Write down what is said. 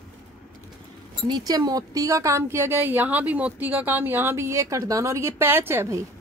नीचे मोती का काम किया गया है, यहाँ भी मोती का काम, यहाँ भी ये कटदाना और ये पैच है भाई।